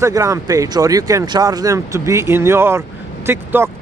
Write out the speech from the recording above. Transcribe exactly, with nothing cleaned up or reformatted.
Instagram page, or you can charge them to be in your TikTok.